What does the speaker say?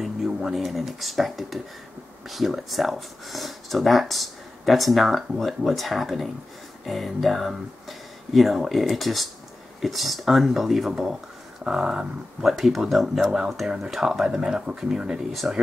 A new one in and expect it to heal itself. So that's not what's happening. And you know, it's just unbelievable what people don't know out there, and they're taught by the medical community. So here.